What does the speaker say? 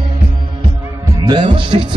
Der Wunsch, dich zu